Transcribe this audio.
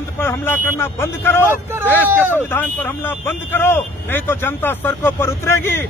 पर हमला करना बंद करो, देश के संविधान पर हमला बंद करो, नहीं तो जनता सड़कों पर उतरेगी।